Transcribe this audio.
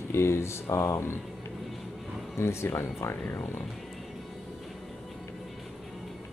Is, let me see if I can find it here. Hold on.